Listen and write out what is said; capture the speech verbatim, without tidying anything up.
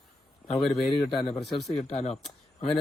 നമുക്കൊരു പേര് കിട്ടാനോ പ്രശംസ കിട്ടാനോ അങ്ങനെ.